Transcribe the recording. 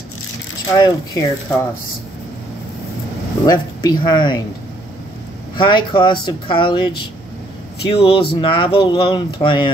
Child care costs left behind. High cost of college fuels novel loan plan.